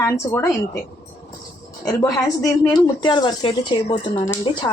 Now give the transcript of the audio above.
Hands కూడా ఇంతే, elbow hands. దీనికి నేను ముత్యాల వర్క్ అయితే చేయబోతున్నానండి.